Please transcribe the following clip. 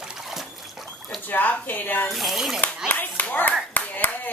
Good job, Kaden. Kaden, nice work. Yay.